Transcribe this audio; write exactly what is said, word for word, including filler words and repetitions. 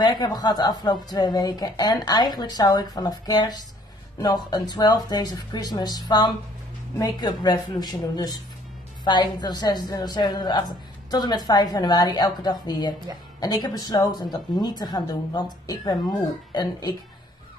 Werk hebben gehad de afgelopen twee weken. En eigenlijk zou ik vanaf kerst nog een twelve Days of Christmas van Makeup Revolution doen. Dus vijfentwintig, zesentwintig, zevenentwintig, achtentwintig, tot en met vijf januari, elke dag weer. Ja. En ik heb besloten dat niet te gaan doen, want ik ben moe. En ik